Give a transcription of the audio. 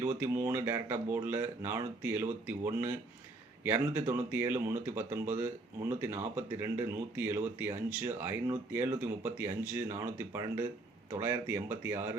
23 டேரக்டாக போர்டில் 471, 297, 319, 342, 175, 500, 735, 412, 986.